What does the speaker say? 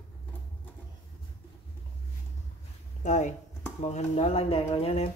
Đây, màn hình đã lên đèn rồi nha anh em.